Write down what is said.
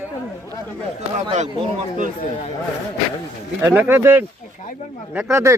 নেকড়ে দিন, নেকড়ে দিন।